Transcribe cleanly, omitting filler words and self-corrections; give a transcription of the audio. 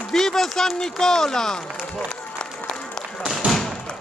Viva San Nicola!